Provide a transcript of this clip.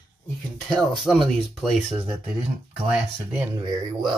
You can tell some of these places that they didn't glass it in very well.